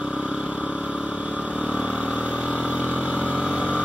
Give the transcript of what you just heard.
(no speech)